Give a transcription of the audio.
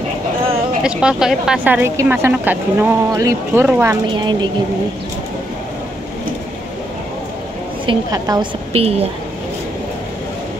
Wis pokoke pasar iki masane gak dino libur rame ae ndek kene. Sing gak tau sepi ya.